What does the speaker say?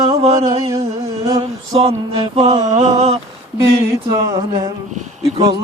Varayım son defa bir tanem.